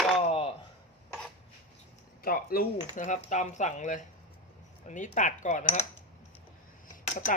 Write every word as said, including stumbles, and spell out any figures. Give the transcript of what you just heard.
ก็ เจาะรูนะครับ ตามสั่งเลย อันนี้ตัดก่อนนะครับ พอตัด